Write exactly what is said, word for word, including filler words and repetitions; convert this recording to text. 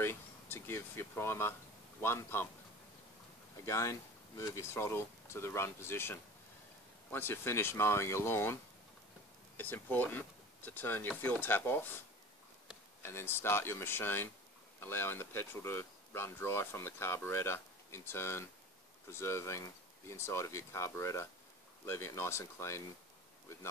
To give your primer one pump. Again, move your throttle to the run position. Once you've finished mowing your lawn, it's important to turn your fuel tap off and then start your machine, allowing the petrol to run dry from the carburettor, in turn preserving the inside of your carburettor, leaving it nice and clean with no